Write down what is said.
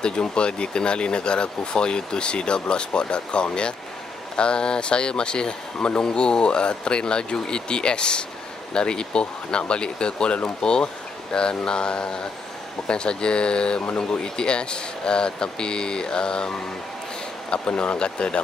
Kita jumpa di Kenali Negaraku for you to see.blogspot.com ya. Saya masih menunggu train laju ETS dari Ipoh nak balik ke Kuala Lumpur dan bukan saja menunggu ETS, tapi apa ni orang kata, dah.